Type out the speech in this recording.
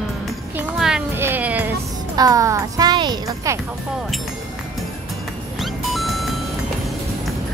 Pink one is ใช่รสไก่ข้าวโพด。